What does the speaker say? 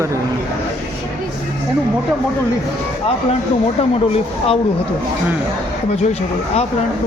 એનું મોટા મોટું લિફ્ટ, આ પ્લાન્ટનું મોટા મોટું લિફ્ટ આવડું હતું. તમે જોઈ શકો છો, આ પ્લાન્ટનું.